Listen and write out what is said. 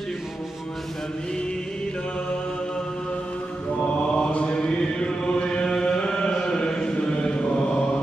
Și multă milă. Doamne miluiește!